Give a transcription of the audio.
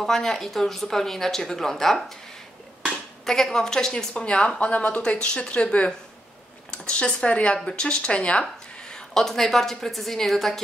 I to już zupełnie inaczej wygląda. Tak jak Wam wcześniej wspomniałam, ona ma tutaj trzy tryby, trzy sfery jakby czyszczenia. Od najbardziej precyzyjnej do takiej